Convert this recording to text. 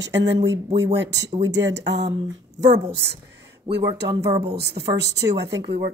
And then we did verbals. We worked on verbals. The first two, I think we worked.